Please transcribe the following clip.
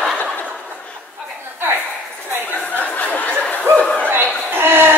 Okay, all right, let's try again. All right.